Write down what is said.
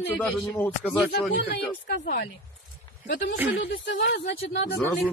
Даже не могут сказать, что они Незаконно им хотят. Сказали. Потому что люди села, значит, надо на них.